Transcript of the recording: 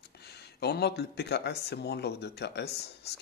Et on note le pKs, c'est moins log de Ks, ce